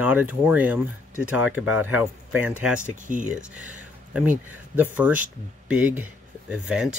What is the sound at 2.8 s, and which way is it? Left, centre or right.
Speech, right.